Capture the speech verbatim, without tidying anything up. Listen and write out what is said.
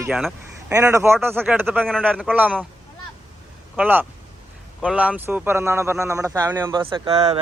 ാണ്. എങ്ങനെയുണ്ട്? ഫോട്ടോസൊക്കെ എടുത്തപ്പോൾ എങ്ങനെയുണ്ടായിരുന്നു? കൊള്ളാമോ? കൊള്ളാം, കൊള്ളാം, സൂപ്പർ എന്നാണ് പറഞ്ഞത് നമ്മുടെ ഫാമിലി മെമ്പേഴ്സൊക്കെ.